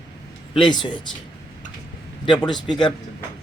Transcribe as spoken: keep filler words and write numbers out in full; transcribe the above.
Place হয়েছে। Deputy speaker.